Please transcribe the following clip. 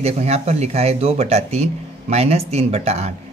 देखो यहाँ पर लिखा है 2/3 माइनस 3/8।